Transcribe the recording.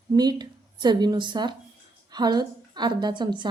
मीठ चवीनुसार, हळद अर्धा चमचा.